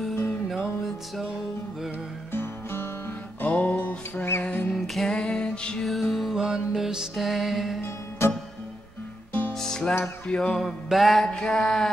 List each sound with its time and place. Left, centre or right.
0.1 s music: left
0.5 s music: centre
2.3 s music: left
3.3 s music: left
4.4 s a sound: left
4.6 s a sound: centre
5.1 s music: centre
5.9 s music: centre
8.2 s music: left
9.5 s music: centre
10.2 s mantra: centre
10.6 s mantra: centre